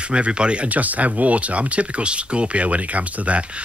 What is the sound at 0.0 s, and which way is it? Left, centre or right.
Speech, right.